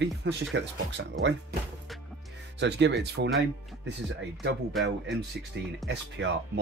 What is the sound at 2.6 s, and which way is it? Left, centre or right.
Speech, right.